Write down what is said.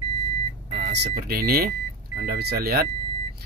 Nah, seperti ini, Anda bisa lihat.